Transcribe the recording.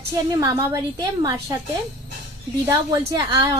আমি মামা বাড়িতে মার সাথে। দিদাও বলছে আয়।